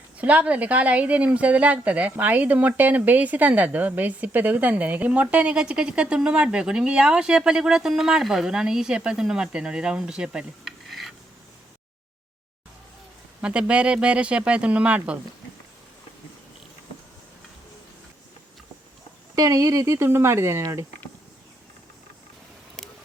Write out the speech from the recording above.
ಸುಲಭದಲ್ಲಿ ಖಾಲಿ 5 ನಿಮಿಷದಲ್ಲಿ ಆಗ್ತದೆ. 5 ಮೊಟ್ಟೆಯನ್ನು ಬೇಯಿಸಿ ತಂದದ್ದು, ಬೇಯಿಸಿ ಸಿಪ್ಪೆ ತೆಗೆದು ತಂದೇನೆ. ಈ ಮೊಟ್ಟೆಯನ್ನು ಈಗ ಚಿಕ್ಕ ಚಿಕ್ಕ ತುಂಡು ಮಾಡಬೇಕು. ನಿಮಗೆ ಯಾವ ಶೇಪಲ್ಲಿ ಕೂಡ ತುಂಡು ಮಾಡ್ಬೋದು. ನಾನು ಈ ಶೇಪಲ್ಲಿ ತುಂಡು ಮಾಡ್ತೇನೆ ನೋಡಿ, ರೌಂಡ್ ಶೇಪಲ್ಲಿ. ಮತ್ತು ಬೇರೆ ಬೇರೆ ಶೇಪಲ್ಲಿ ತುಂಡು ಮಾಡ್ಬೋದು. ಮೊಟ್ಟೆಯನ್ನು ಈ ರೀತಿ ತುಂಡು ಮಾಡಿದ್ದೇನೆ ನೋಡಿ.